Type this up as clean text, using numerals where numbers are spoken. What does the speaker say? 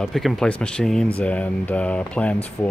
Pick and place machines and plans for